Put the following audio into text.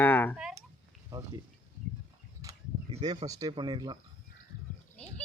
Okay, இதே ஃபஸ்ட்டே பண்ணிடலாம்.